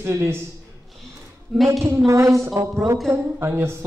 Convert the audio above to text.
Making noise or broken. Они.